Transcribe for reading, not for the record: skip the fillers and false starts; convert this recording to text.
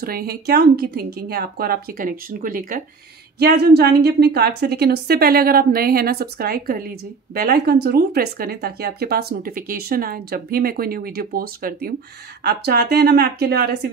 रहे हैं, क्या उनकी थिंकिंग है आपको और आपके कनेक्शन को लेकर, ये आज हम जानेंगे अपने कार्ड से। लेकिन उससे पहले अगर आप नए हैं ना, सब्सक्राइब कर लीजिए, बेल आइकन जरूर प्रेस करें ताकि आपके पास नोटिफिकेशन आए जब भी मैं कोई new video post करती हूँ। आप चाहते हैं ना मैं आपके लिए और ऐसी